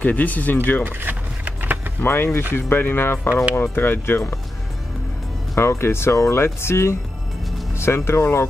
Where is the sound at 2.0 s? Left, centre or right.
Left.